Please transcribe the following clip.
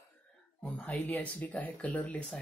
म्हणून highly acidic आहे, colourless आहे.